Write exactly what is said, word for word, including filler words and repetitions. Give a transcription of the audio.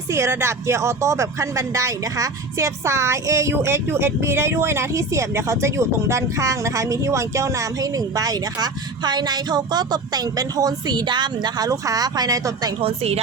สี่ระดับเกียร์ออโต้แบบขั้นบันไดนะคะ เสียบสาย AUX USB ได้ด้วยนะ ที่เสียบเนี่ยเขาจะอยู่ตรงด้านข้างนะคะ มีที่วางแก้วน้ำให้ หนึ่ง ใบนะคะ ภายในเขาก็ตกแต่งเป็นโทนสีดำนะคะ ลูกค้าภายในตกแต่งโทนสีดำ